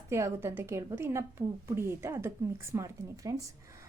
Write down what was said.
ಆಗುತ್ತೆ ಅಂತ ಕೇಳ್ಬೋದು. ಇನ್ನು ಪುಡಿ ಐತೆ, ಅದಕ್ಕೆ ಮಿಕ್ಸ್ ಮಾಡ್ತೀನಿ ಫ್ರೆಂಡ್ಸ್.